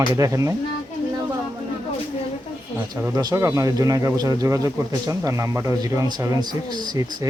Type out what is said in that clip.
আমাকে দেখেন নাই? না, বাবা মা নাই। আচ্ছা, তো দর্শক, আপনাদের জোনাকি আপুর সাথে যোগাযোগ করতে চান, তার নাম্বারটা 01766।